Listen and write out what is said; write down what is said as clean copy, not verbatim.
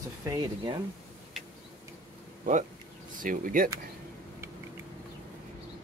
To fade again, but let's see what we get.